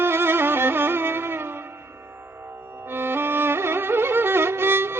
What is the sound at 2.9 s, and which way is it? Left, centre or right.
Music, right.